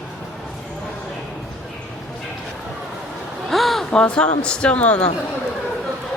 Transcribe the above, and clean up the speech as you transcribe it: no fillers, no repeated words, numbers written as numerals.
와, 사람 진짜 많아.